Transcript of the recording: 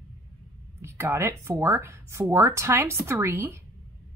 You got it, 4. 4 times 3.